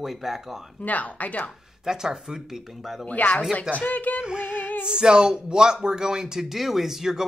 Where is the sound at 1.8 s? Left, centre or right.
Centre.